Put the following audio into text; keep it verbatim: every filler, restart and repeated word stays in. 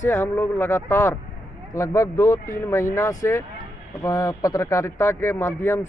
से हम लोग लगातार लगभग दो तीन महीना से पत्रकारिता के माध्यम।